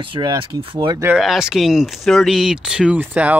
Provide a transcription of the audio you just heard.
They're asking for it. They're asking 32,000.